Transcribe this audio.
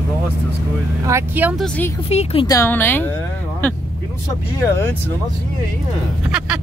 Rosta as coisas. Aqui é um dos ricos ficam, então, né? É, nossa, porque não sabia antes, não, nós vinha aí, né?